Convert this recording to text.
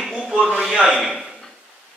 Uporno i jajni.